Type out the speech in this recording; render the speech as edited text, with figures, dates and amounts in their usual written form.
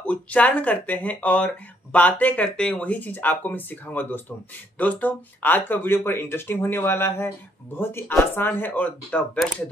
उच्चारण करते हैं और बातें करते हैं, वही चीज आपको मैं सिखाऊंगा दोस्तों। दोस्तों आज का वीडियो पर इंटरेस्टिंग होने वाला है, बहुत ही आसान है और the best है।